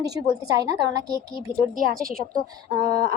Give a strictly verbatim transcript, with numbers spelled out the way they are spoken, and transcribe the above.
কিছুই বলতে চাই না, কেননা কে কী ভেতর দিয়ে আছে সেসব তো।